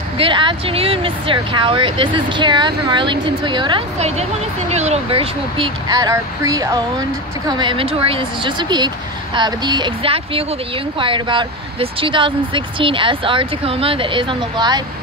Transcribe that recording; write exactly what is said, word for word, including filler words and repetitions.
Good afternoon, Mister Cowart. This is Kara from Arlington Toyota. So I did want to send you a little virtual peek at our pre-owned Tacoma inventory. This is just a peek, uh, but the exact vehicle that you inquired about, this two thousand sixteen S R Tacoma that is on the lot,